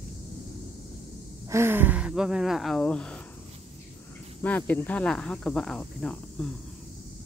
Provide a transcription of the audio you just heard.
บ่แม่นว่าเอามาเป็นภาระ เฮาก็บ่เอาพี่น้อง